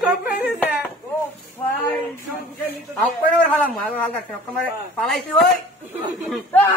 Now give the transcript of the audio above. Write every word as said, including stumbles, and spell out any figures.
পালাইছি ওই।